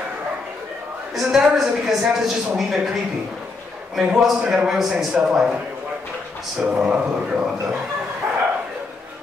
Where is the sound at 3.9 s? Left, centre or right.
Centre.